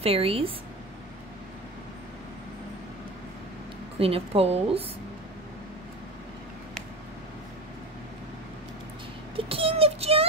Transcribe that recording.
Fairies. Queen of Poles. The King of